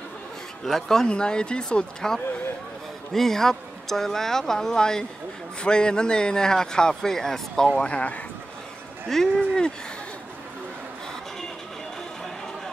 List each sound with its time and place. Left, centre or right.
0.7 s speech: centre
7.7 s speech: left
9.1 s speech: centre